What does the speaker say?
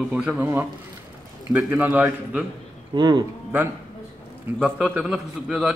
Konuşamıyorum ama beklediğimden daha iyi çıktı. Ben baklava tarafında fıstıklıya daha